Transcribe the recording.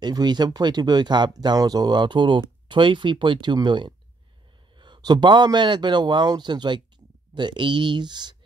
Including 7.2 billion downloads overall, total 23.2 million. So Bomberman has been around since like the 80s.